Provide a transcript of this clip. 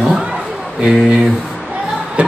¿No?